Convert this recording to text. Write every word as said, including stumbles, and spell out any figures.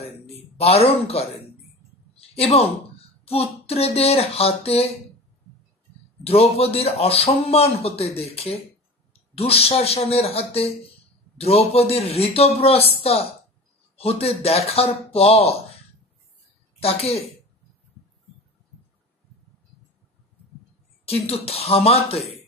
বারণ করেননি এবং পুত্রদের হাতে দ্রৌপদীর অসম্মান হতে দেখে, দুঃশাসনের হাতে দ্রৌপদীর ঋতব্রস্তা হতে দেখার পর তাকে কিন্তু থামাতে।